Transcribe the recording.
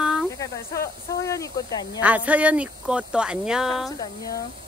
제가 서연이 꽃도 안녕. 아, 서연이 꽃도 안녕. 상추도 안녕.